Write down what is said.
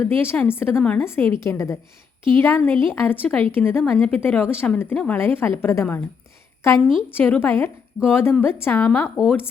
നിർദ്ദേശാനുസൃതമാണ് സേവിക്കേണ്ടത്. കീഴാർനെല്ലി അരച്ചു കഴിക്കുന്നത് മഞ്ഞപ്പിത്ത രോഗശമനത്തിന് വളരെ ഫലപ്രദമാണ്. കഞ്ഞി, ചെറുപയർ, ഗോതമ്പ്, ചാമ, ഓട്സ്.